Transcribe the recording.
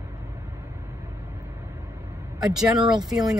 A general feeling